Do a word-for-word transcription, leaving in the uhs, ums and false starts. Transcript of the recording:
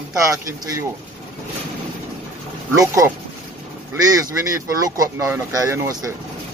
Talking to you. Look up. Please, we need to look up now, you know, because you know, say.